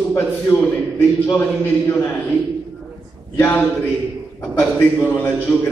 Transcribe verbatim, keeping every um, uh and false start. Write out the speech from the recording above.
Disoccupazione dei giovani meridionali, gli altri appartengono alla geografia.